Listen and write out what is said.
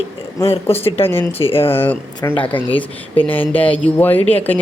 Request ഇട്ടാൽ ഞാൻ ഫ്രണ്ടാക്കാം guys. പിന്നെ എന്റെ UID ഒക്കെ.